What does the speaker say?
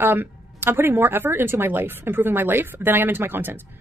I'm putting more effort into my life, improving my life, than I am into my content.